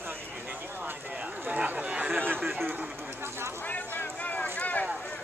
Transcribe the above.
Can you find out?